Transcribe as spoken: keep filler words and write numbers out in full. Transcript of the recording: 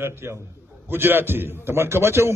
ગુજરાતી આવું. ગુજરાતી. તમને ખબર છે હું?